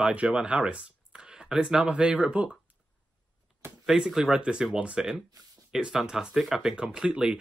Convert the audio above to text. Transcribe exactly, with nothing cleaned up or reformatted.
By Joanne Harris. And it's now my favourite book. Basically read this in one sitting. It's fantastic. I've been completely